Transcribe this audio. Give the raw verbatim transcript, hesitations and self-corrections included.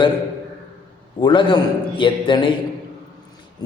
உலகம் எத்தனை.